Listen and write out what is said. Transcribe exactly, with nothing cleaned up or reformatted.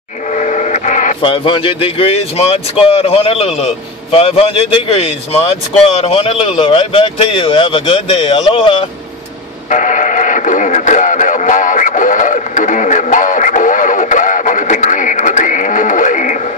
five hundred degrees, Mod Squad, Honolulu. five hundred degrees, Mod Squad, Honolulu. Right back to you. Have a good day. Aloha. Good evening, time now, Mod Squad. Good evening, Mod Squad. Oh, five hundred degrees with the evening wave.